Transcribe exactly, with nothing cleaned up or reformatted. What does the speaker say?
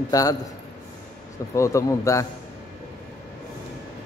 Montado, só falta montar.